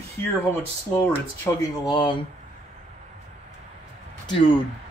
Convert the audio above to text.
Hear how much slower it's chugging along. Dude.